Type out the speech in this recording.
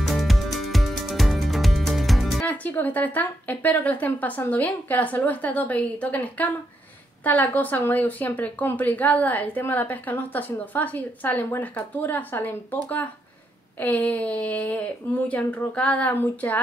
Buenas chicos, ¿qué tal están? Espero que lo estén pasando bien, que la salud esté a tope y toquen escama. Está la cosa, como digo siempre, complicada. El tema de la pesca no está siendo fácil. Salen buenas capturas, salen pocas. Mucha enrocada, mucha